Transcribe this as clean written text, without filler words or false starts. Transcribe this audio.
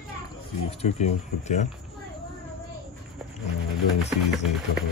See if chicken foot, yeah. Done season it up.